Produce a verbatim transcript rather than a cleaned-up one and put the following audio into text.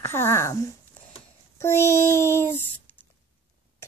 Um, please.